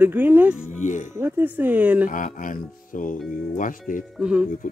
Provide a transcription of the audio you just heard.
The greenness? Yeah. What is saying? And so we washed it. We put